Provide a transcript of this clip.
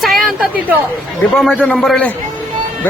ಛಾಯಾ ಅಂತದ್ದು. Depot manager number ಹೇಳಿ.